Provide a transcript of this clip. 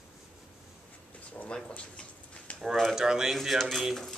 Those are all my questions. Or Darlene, do you have any?